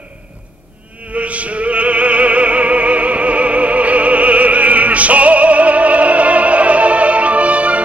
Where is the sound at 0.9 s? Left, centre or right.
Right.